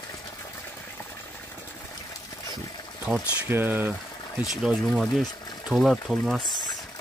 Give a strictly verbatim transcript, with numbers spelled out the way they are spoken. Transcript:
Shu tortishga hech iloj bo'lmadi, to'lar to'lmas.